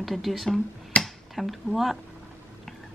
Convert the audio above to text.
To do some time to work.